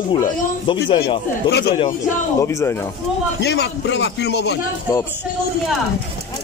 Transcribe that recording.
Ogóle. Do widzenia. Do widzenia. Do widzenia. Nie ma prawa filmowania. Dobrze.